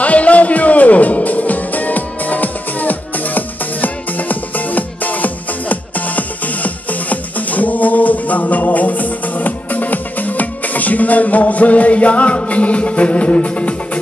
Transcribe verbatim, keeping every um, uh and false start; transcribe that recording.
I love you! Chłodna noc, zimne morze, ja i ty.